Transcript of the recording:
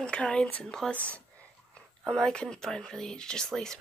Kinds, and plus, I couldn't find really, it's just lace.